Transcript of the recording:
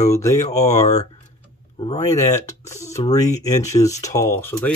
So they are right at 3 inches tall. So they